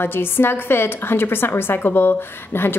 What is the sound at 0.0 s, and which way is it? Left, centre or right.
A woman's voice, left.